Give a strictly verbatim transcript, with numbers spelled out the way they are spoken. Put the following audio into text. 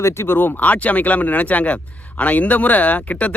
வெற்றி பெறுவோம், ஆட்சி அமைக்கலாம் என்று நினைச்சாங்க. ஆனால் இந்த முறை கிட்டத்தட்ட.